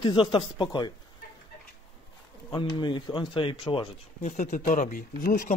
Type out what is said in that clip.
Ty zostaw w spokoju. On chce jej przełożyć. Niestety to robi z Luśką.